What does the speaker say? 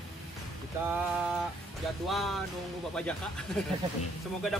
Kita jadwal nunggu Bapak Jaka. Semoga dapat.